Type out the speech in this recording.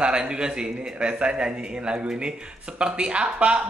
Penasaran juga sih ini Ressa nyanyiin lagu ini seperti apa.